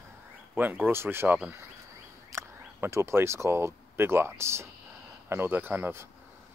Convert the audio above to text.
Went grocery shopping. Went to a place called Big Lots. I know that kind of